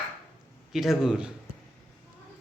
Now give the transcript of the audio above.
কি ঠাকুর?